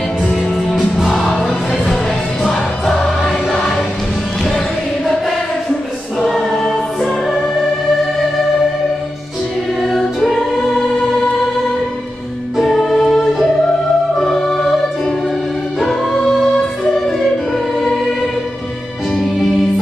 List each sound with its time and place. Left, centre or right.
0.2 s music: centre
6.2 s choir: centre
9.8 s choir: centre
12.5 s music: centre
15.8 s music: centre
16.5 s music: centre
19.1 s music: centre